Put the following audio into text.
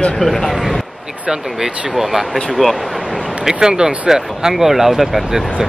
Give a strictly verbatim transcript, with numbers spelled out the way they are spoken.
益善洞没去过吗？没去过。益善洞是韩国老的感觉。